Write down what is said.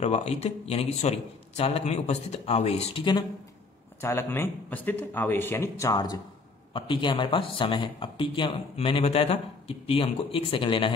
प्रवाहित यानी कि सॉरी चालक में उपस्थित आवेश, ठीक है ना, चालक में उपस्थित आवेश यानी चार्ज। और टी क्या हमारे पास समय है। अब टी क्या मैंने बताया था कि टी हमको 1 सेकंड लेना है।